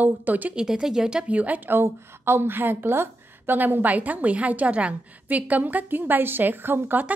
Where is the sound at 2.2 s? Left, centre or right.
Right.